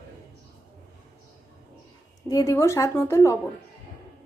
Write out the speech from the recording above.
দিয়ে দিব স্বাদ মতো লবণ।